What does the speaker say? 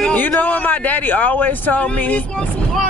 You know what my daddy always told me?